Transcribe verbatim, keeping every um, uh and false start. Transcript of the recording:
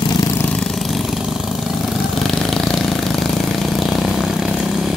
(no speech)